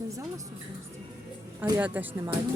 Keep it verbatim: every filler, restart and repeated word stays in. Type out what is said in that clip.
Взяла собі? А я теж не маю.